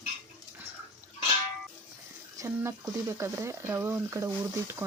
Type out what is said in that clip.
ಚೆನ್ನಾಗಿ ಕುದಿಬೇಕಾದ್ರೆ ರವೆ ಒಂದು ಕಡೆ ಹುರಿದಿಟ್ಕೊಂಡು.